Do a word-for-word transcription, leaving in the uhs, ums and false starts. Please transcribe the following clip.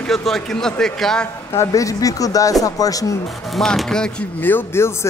Que eu tô aqui na Tecar, acabei de bicudar essa Porsche Macan aqui, meu Deus do céu.